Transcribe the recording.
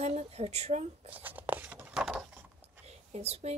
Climb up her trunk and swing.